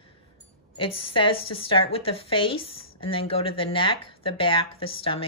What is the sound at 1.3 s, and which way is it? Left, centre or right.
Speech, left.